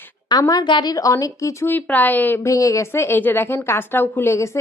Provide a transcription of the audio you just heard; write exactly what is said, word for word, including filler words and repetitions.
আমার গাড়ির অনেক কিছুই প্রায় ভেঙে গেছে। এই যে দেখেন, কাজটাও খুলে গেছে।